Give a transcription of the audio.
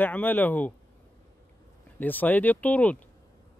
عمله لصيد الطرود.